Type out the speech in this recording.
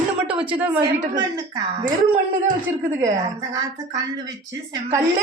மட்டும் வச்சுதான் வீட்டுக்கு. செம்மண்ணுக்கா? வெறும் மண்ணு தான் வச்சிருக்குதுங்க. அந்த காலத்து கல்லு வச்சு செம்மண். கல்லே.